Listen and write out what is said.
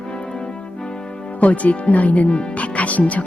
오직 너희는 택하신.